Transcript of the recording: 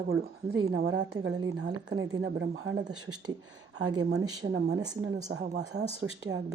ಅಂದರೆ ಈ ನವರಾತ್ರಿಗಳಲ್ಲಿ ನಾಲ್ಕನೇ ದಿನ ಬ್ರಹ್ಮಾಂಡದ ಸೃಷ್ಟಿ, ಹಾಗೆ ಮನುಷ್ಯನ ಮನಸ್ಸಿನಲ್ಲೂ ಸಹ ಹೊಸ ಸೃಷ್ಟಿ ಆಗಬೇಕು.